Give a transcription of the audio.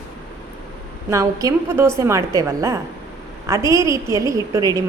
ನಾವು ಕೆಂಪು ದೋಸೆ ಮಾಡ್ತೇವಲ್ಲ, ಅದೇ ರೀತಿಯಲ್ಲಿ ಹಿಟ್ಟು ರೆಡಿ.